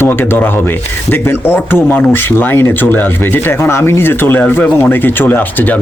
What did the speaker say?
তোমাকে ধরা হবে, দেখবেন অটো মানুষ লাইনে চলে আসবে, যেটা এখন আমি নিজে চলে আসবো এবং অনেকেই চলে আসছে, যার।